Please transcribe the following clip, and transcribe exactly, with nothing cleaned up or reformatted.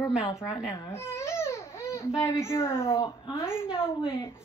Her mouth right now. Baby girl, I know it.